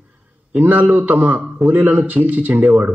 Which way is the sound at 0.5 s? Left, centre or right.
Right.